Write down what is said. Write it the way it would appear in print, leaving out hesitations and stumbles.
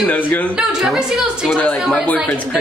Those girls? No, do you ever see those TikToks? Where they're like, my boyfriend's crazy.